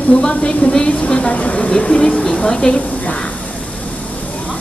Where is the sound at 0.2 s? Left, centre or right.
Left.